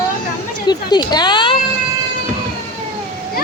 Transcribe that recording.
குட்டி. ஆ.